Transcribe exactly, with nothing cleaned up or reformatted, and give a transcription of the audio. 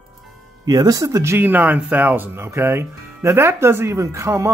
Yeah, this is the G nine thousand, okay? Now that doesn't even come up.